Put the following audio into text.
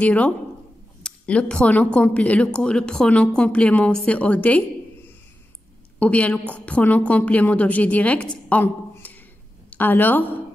Le pronom complément COD ou bien le pronom complément d'objet direct on. Alors.